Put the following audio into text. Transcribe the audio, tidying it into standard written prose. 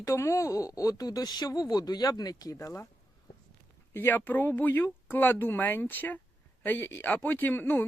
Тому оту дощову воду я б не кидала. Я пробую, кладу менше, а потім, ну,